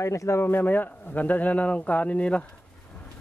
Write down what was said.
Kain na sila mamaya maya. Ganda sila na ng kanin nila.